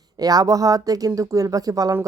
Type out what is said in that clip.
এই আবহাওয়াতে কিন্তু কোয়েল পাখি পালন।